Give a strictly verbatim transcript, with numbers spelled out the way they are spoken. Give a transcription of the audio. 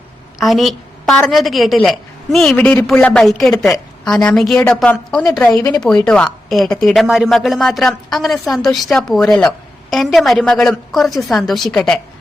അനി പറഞ്ഞത് കേട്ടില്ലേ? നീ ഇവിടെ ഇരിപ്പുള്ള ബൈക്ക് എടുത്ത് അനാമികയോടൊപ്പം ഒന്ന് ഡ്രൈവിന് പോയിട്ട് വാ. ഏട്ടത്തിയുടെ മരുമകൾ മാത്രം അങ്ങനെ സന്തോഷിച്ചാ പോരല്ലോ, എന്റെ മരുമകളും കുറച്ച് സന്തോഷിക്കട്ടെ.